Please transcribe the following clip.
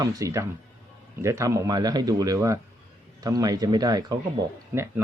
ำสีดำ เดี๋ยวทำออกมาแล้วให้ดูเลยว่า ทำไมจะไม่ได้เขาก็บอกแนะนำ